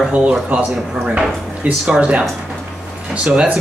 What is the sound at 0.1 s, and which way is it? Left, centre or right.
Speech, right.